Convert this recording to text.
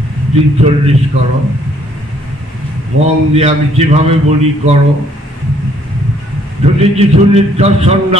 340 করো, মন দিয়ে আমি যেভাবে বলি করো। যদি কিছু নিদর্শন।